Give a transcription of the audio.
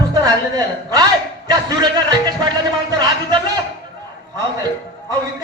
तर हल्ले द्यायला. काय, त्या सूर्यकर राकेश पाटलाच्या माणसावर हात उचलला? हो साहेब, अहो.